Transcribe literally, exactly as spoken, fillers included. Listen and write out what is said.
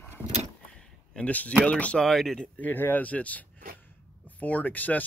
And this is the other side. It, it has its Ford accessory.